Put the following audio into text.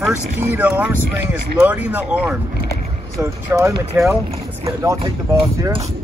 First key to arm swing is loading the arm. So Charlie, Mikail, let's get, I'll take the balls here.